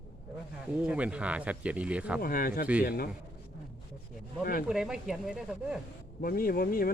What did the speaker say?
แต่ว่า 5 โอ้ เป็น 5 ชัดเจนอีหลีครับ โอ้ 5 ชัดเจนเนาะ ชัดเจน บ่มีผู้ใดมาเขียนไว้เด้อครับเด้อ บ่มี บ่มี